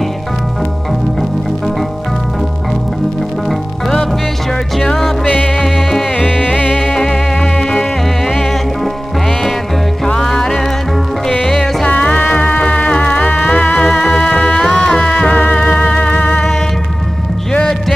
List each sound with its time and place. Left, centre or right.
4.8 s music: centre
5.2 s music: left
5.6 s music: centre
6.5 s music: left
6.8 s music: centre
8.3 s music: centre
10.0 s music: centre
11.9 s music: left
14.5 s music: centre
15.0 s music: left